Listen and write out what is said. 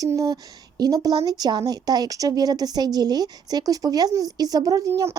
інопланетяни, та якщо вірити Сейді Лі, це якось пов'язано із забрудненням.